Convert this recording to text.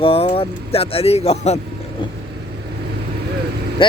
ก่อน จัดอันนี้ก่อน